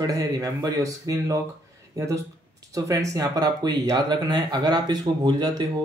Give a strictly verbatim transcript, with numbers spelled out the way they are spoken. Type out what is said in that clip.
है remember your screen lock. या तो तो फ्रेंड्स यहाँ पर आपको ये याद रखना है। अगर आप इसको भूल जाते हो।